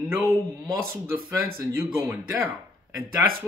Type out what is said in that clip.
No muscle defense and you're going down. And that's what